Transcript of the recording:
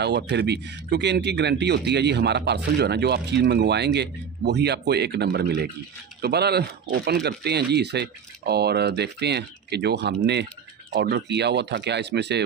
हुआ फिर भी, क्योंकि इनकी गारंटी होती है जी, हमारा पार्सल जो है ना, जो आप चीज़ मंगवाएंगे वही आपको एक नंबर मिलेगी। तो बहरहाल ओपन करते हैं जी इसे और देखते हैं कि जो हमने ऑर्डर किया हुआ था क्या इसमें से।